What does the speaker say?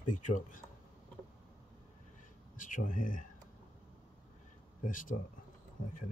Big drop. Let's try here. Go start. Okay.